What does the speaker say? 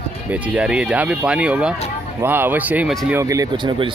बेची जा रही है। जहाँ भी पानी होगा वहाँ अवश्य ही मछलियों के लिए कुछ न कुछ।